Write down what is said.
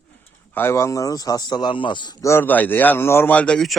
Hayvanlarınız hastalanmaz. 4 ayda, yani normalde 3